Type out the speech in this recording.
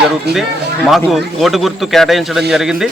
జరుగుతుంది. మాకు ఓటు గుర్తు కేటాయించడం జరిగింది.